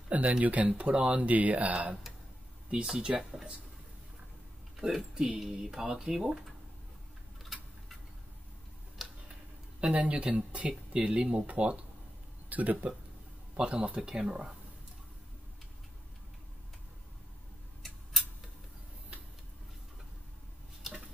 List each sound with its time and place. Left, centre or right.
0.4 s speech: right
2.7 s speech: centre
4.7 s speech: centre
5.1 s speech: centre
5.4 s speech: centre
9.0 s tick-tock: centre
9.8 s speech: right
12.4 s speech: right
13.6 s speech: right